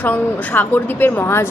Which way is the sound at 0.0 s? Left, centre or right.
Left.